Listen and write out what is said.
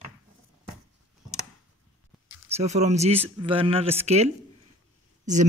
So from this vernier scale, the